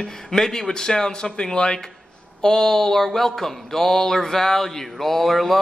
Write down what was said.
Maybe it would sound something like, all are welcomed, all are valued, all are loved.